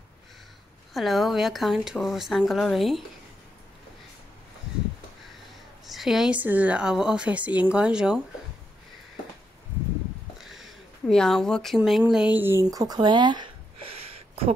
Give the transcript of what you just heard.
Hello, welcome to Sun Glory. Here is our office in Guangzhou. We are working mainly in cookware.